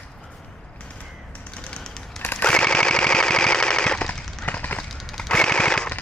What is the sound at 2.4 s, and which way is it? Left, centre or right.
Machine gun, left.